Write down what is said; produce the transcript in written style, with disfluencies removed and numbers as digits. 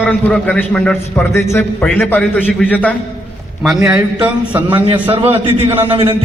पूरक गणेश मंडळ स्पर्धेचे पहिले पारितोषिक विजेता मान्य आयुक्त, सन्मान्य सर्व अतिथीगणांना विनंती.